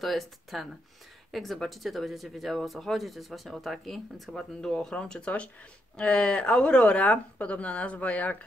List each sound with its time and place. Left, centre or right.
0.0 s speech: centre; by 8.4 s left